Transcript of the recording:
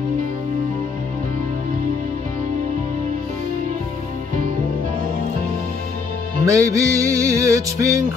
Maybe it's been